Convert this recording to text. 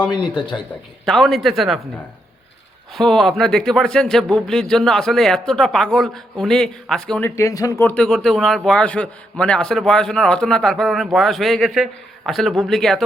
আমি নিতে চাই তাকে। তাও নিতে চান আপনি? হ্যাঁ। ও, আপনারা দেখতে পাচ্ছেন যে বুবলির জন্য আসলে এতটা পাগল উনি। আজকে উনি টেনশন করতে করতে ওনার বয়স মানে আসলে বয়স ওনার হতো না, তারপর উনি বয়স হয়ে গেছে। আসলে বুবলিকে এত।